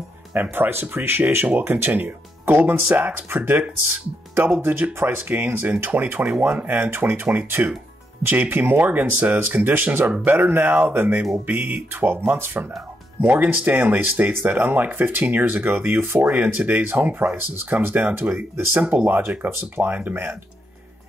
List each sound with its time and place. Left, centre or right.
0.3 s speech: right